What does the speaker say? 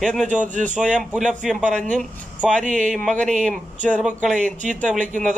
എന്ന് ചോദിച്ച് സ്വയം പുലഭ്യം പറഞ്ഞ് ഭാര്യയെയും മകനെയും ചെറുമക്കളെയും ചീത്ത വിളിക്കുന്നത്.